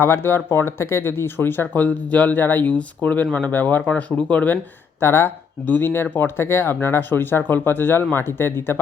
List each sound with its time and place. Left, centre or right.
0.0 s speech: left